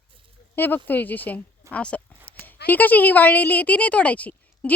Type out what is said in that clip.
हे बघ तुरीची शेंग असं. ही कशी ही वाळलेली आहे, ती नाही तोडायची. जी.